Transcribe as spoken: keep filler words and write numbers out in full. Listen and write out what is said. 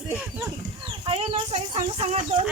Ayun na, sa isang sanga doon.